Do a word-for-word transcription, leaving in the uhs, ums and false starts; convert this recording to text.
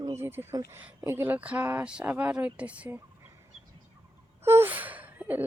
এই যে দেখুন, এগুলো ঘাস আবার হইতেছে। উফ।